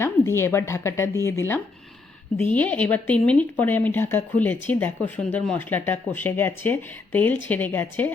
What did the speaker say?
দিয়ে এবার ঢাকাটা দিয়ে দিলাম। দিয়ে এবার 3 মিনিট পরে আমি ঢাকা খুলেছি। দেখো সুন্দর মশলাটা কষে গেছে, তেল ছেড়ে গেছে।